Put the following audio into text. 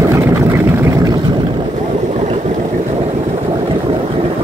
(no speech)